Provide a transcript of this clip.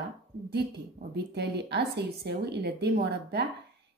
dt، وبالتالي A سيساوي إلى d مربع.